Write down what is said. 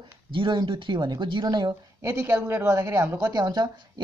0 into 3 भनेको 0 नै हो। यति क्यालकुलेट गर्दाखेरि हाम्रो कति आउँछ?